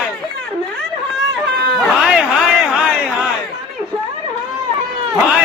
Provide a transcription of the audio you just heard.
Chairman হায় হায়। হায় হায় হায় হায়। Commission হায়। হায়।